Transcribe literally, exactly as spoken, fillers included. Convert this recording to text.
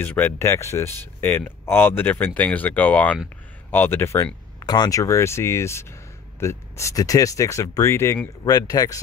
Red Texas and all the different things that go on, all the different controversies, the statistics of breeding Red Texas.